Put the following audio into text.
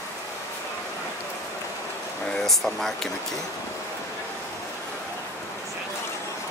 É esta máquina aqui.